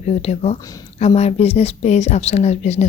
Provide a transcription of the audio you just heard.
দেব। আমার business page আফসানাস business.